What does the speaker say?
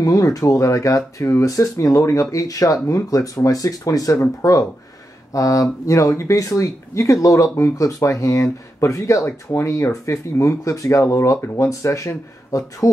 Mooner tool that I got to assist me in loading up 8-shot moonclips for my 627 Pro. You know, you could load up moonclips by hand, but if you got like 20 or 50 moonclips you got to load up in one session, a tool